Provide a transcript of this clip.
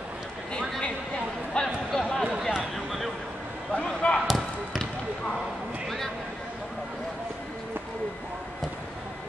Olha pros dois lados, Thiago.